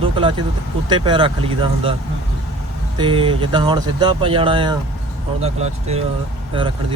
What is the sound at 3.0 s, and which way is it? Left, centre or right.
Speech, centre.